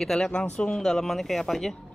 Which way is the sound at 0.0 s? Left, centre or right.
Centre.